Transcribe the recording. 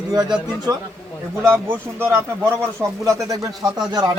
2300। এগুলা বহু সুন্দর, আপনি বড় বড় সবগুলাতে দেখবেন 7000।